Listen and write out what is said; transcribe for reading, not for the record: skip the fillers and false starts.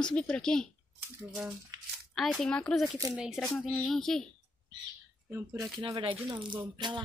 Vamos subir por aqui? Vamos. Ai, tem uma cruz aqui também. Será que não tem ninguém aqui? Não, por aqui na verdade não. Vamos pra lá.